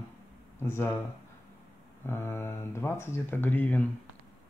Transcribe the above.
За 20 где-то гривен.